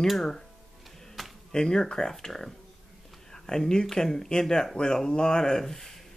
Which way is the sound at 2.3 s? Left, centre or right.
Centre.